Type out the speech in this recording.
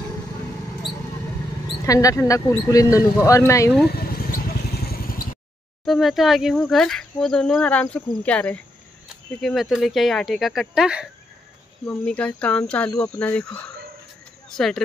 ठंडा ठंडा cool cool in दोनों को। और मैं आई हूँ, तो मैं तो आ गई हूँ घर, वो दोनों आराम से घूम के आ रहे हैं, क्योंकि मैं तो लेके आई आटे का कट्टा। मम्मी का काम चालू अपना, देखो स्वेटर।